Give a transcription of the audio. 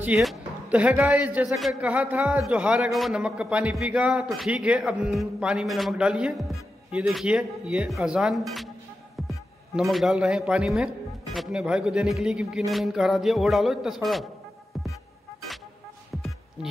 है। तो है गाइस, जैसा कि कहा था जो हारेगा वो नमक का पानी पीगा। तो ठीक है, अब पानी में नमक डालिए। ये देखिए, ये अजान नमक डाल रहे हैं पानी में अपने भाई को देने के लिए, क्योंकि इन्होंने इनका हरा दिया। और डालो इतना सारा।